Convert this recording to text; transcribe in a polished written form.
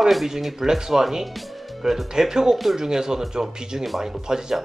의 비중이 Black Swan이 그래도 대표곡들 중에서는 좀 비중이 많이 높아지지 않나.